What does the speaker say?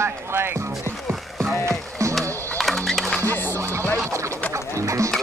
Leg.